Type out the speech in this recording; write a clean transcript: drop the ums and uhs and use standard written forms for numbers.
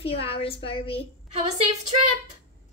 Few hours, Barbie. Have a safe trip!